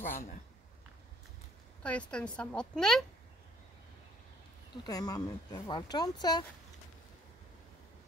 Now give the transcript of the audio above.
To jest ten samotny. Tutaj mamy te walczące.